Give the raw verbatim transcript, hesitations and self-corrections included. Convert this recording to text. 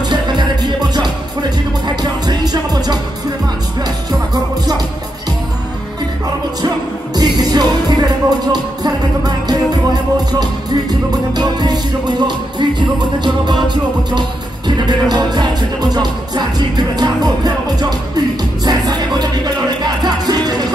제가 나를 피해본 적 보내지도 못할 편지 적어본 적 술에 마치 다시 전화 걸어본 적 이미 얼어본 적 이기죠 이별해본 적 사랑했던 만큼 미워해본 적 읽지도 못한 편지 실어본 적 읽지도 못한 전화번호 지워본 적 기념일을 혼자 찾아본 적 사진들을 다 못 태워본 적 이 세상의 모든 이별 노래가 다.